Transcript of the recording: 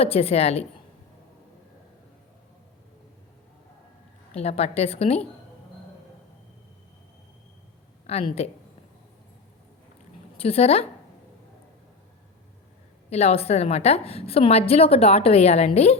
వచ్చేసేయాలి. ఇలా పట్టేసుకుని అంతే. చూసారా, ఇలా వస్తుంది అనమాట. సో మధ్యలో ఒక డాట్ వేయాలండి.